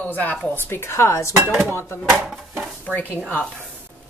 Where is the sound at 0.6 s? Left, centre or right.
Left.